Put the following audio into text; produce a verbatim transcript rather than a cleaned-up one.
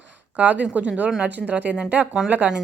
కాదు, ఇంకొంచెం దూరం నడిచిన తర్వాత ఏంటంటే ఆ కొండలు కానీ.